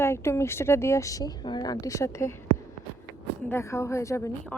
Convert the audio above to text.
একটু মিষ্টিটা দিয়ে আসছি, আর আন্টির সাথে দেখাও হয়ে যাবে নি।